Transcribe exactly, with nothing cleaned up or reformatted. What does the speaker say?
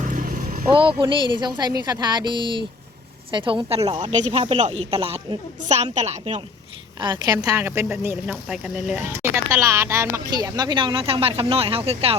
โอ้ผู้นี่นี่สงสัยมีคาถาดี ใส่ธงตลอดเดี๋ยวสิพาไปเลาะอีกตลาดสามตลาดพี่น้องเอ่อแคมทางก็เป็นแบบนี้เลยพี่น้องไปกันเรื่อยๆนี่ก็ตลาดอ่านมักเขียบเนาะพี่น้องเนาะทางบ้านคำน้อยเฮาคือเก่า